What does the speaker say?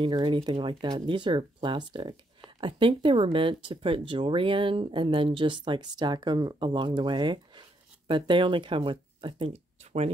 Or anything like that. These are plastic. I think they were meant to put jewelry in and then just like stack them along the way. But they only come with, I think, 20.